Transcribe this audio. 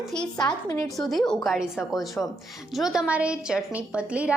થી 7 મિનિટ સુધી ઉકાળી શકો છો. જો તમારે ચટણી પતલી